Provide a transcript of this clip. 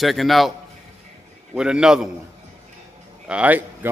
Checking out with another one. All right.